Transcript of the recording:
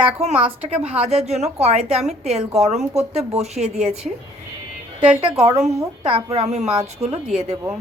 দেখো মাছটাকে ভাজার জন্য কড়াইতে আমি তেল গরম করতে বসিয়ে দিয়েছি। তেলটা গরম হোক, তারপর আমি মাছগুলো দিয়ে দেব।